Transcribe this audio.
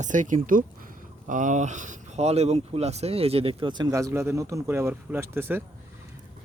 গাছে কিন্তু ফল এবং ফুল আছে। এই যে দেখতে পাচ্ছেন গাছগুলোতে নতুন করে আবার ফুল আসতেছে।